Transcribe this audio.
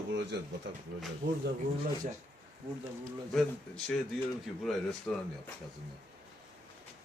Vuracağız, batak vuracağız. Burada vurulacak. Burada vurulacak. Ben şey diyorum ki burayı restoran yap Kazım'a.